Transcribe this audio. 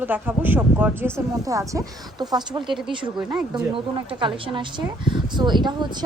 দেখাবো সব গর্জিয়াসের মধ্যে আছে। তো first of all কেটে দিয়ে শুরু করি না, একদম নতুন একটা কালেকশন আসছে। সো এটা হচ্ছে।